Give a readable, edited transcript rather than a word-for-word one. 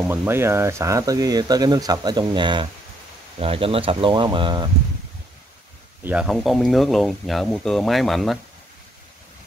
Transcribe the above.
Mình mới xả tới cái nước sạch ở trong nhà rồi cho nó sạch luôn á, mà giờ không có miếng nước luôn, nhờ motor máy mạnh á.